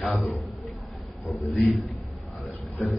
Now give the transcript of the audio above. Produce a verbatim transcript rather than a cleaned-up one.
Por decir a las mujeres.